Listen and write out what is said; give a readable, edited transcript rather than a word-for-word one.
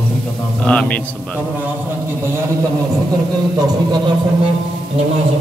आमीन। कब्र आखिरत की तैयारी करने और फ़िक्र करें तौफीक अता फरमा। नमाज़।